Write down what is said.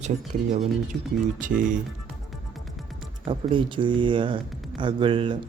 સક્રિય બની ચૂક્યું છે. આપણે જોઈએ આગળ.